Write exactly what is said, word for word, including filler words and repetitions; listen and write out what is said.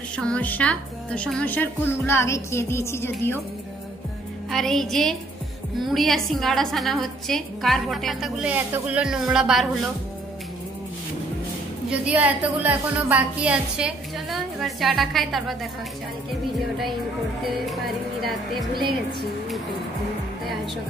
সমস্যা, তো সমস্যার কোনগুলো আগে খেয়ে দিয়েছি যদিও। আর এই যে মুড়ি আর সিঙ্গাড়া সানা হচ্ছে, কার বটে পাতাগুলো এতগুলো নোংরা বার হলো, যদিও এতগুলো এখনো বাকি আছে। চলো এবার চাটা খাই, তারপর দেখা হচ্ছে। কালকে ভিডিওটা ইন করতে পারিনি, রাতে ভুলে গেছি করতে, তাই আজ সকালে।